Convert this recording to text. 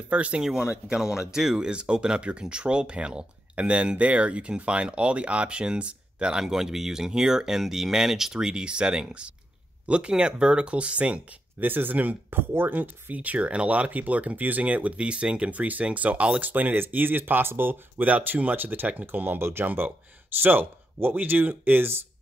The first thing you're gonna wanna do is open up your control panel, and then there you can find all the options that I'm going to be using here in the Manage 3D settings. Looking at vertical sync, this is an important feature, and a lot of people are confusing it with VSync and FreeSync, so I'll explain it as easy as possible without too much of the technical mumbo jumbo. So what we do is